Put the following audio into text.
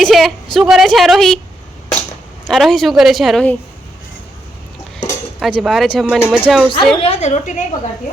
છે. શું કરે છે આરોહી? આરોહી શું કરે છે? આરોહી, આજે બહાર જમવાની મજા આવશે. રોટી નહીં બગાડતી.